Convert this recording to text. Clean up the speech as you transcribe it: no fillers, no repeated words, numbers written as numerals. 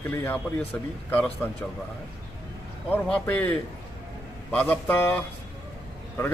के लिए यहाँ पर ये सभी कारस्तान चल रहा है और वहाँ पे बाज़ाब्ता।